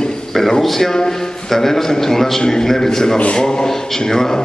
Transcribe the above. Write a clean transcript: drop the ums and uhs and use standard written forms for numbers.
בלרוסיה, תעלה לכם תמונה של מבנה בצבע ורוד שנראה.